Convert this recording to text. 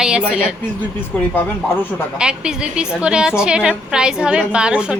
এক পিস দুই পিস করে পাবেন 1200 টাকা। এক পিস দুই পিস করে আছে, এটার প্রাইস হবে 1200।